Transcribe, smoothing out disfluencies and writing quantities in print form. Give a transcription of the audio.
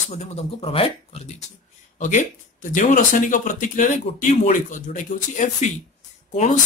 ମଧ୍ୟ ମୁଁ ତମକୁ ପ୍ରୋଭାଇଡ କରିଦେଇଛି। ଓକେ, ତ ଯେଉଁ ରାସାୟନିକ ପ୍ରତିକ୍ରିୟାରେ ଗୋଟିଏ ମୌଳିକ, ଯୋଉଟା କି ହଉଛି Fe, କୌଣସି।